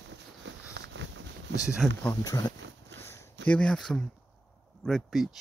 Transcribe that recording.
This is Home Farm Track. Here we have some red beech.